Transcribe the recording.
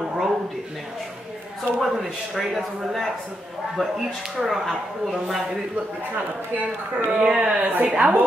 Rolled it natural. So it wasn't as straight as a relaxer, but each curl I pulled them out and it looked kind of pin curl. Yeah, see, I would